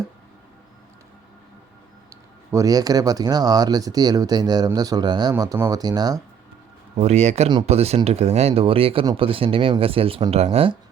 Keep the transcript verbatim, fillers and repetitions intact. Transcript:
ஒரு ஏக்கரே பார்த்தீங்கன்னா ஆறு லட்சத்தி எழுபத்தைந்தாயிரம் தான் சொல்கிறாங்க. மொத்தமாக பார்த்தீங்கன்னா ஒரு ஏக்கர் முப்பது சென்ட் இருக்குதுங்க. இந்த ஒரு ஏக்கர் முப்பது சென்ட்டுமே இவங்க சேல்ஸ் பண்ணுறாங்க.